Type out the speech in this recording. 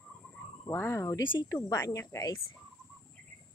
Wow, di situ banyak, guys.